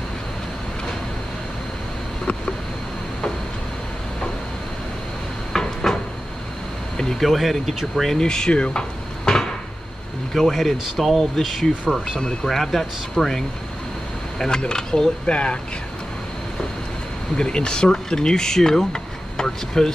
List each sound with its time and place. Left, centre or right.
5.5 s a sound: centre
7.2 s speech: centre
8.2 s speech: centre
10.3 s speech: centre
14.6 s speech: centre
17.4 s speech: left